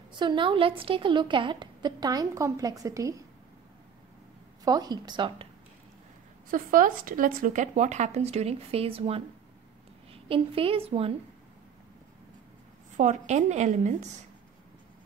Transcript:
So now let's take a look at the time complexity for Heapsort. So first, let's look at what happens during phase 1. In phase 1, for n elements,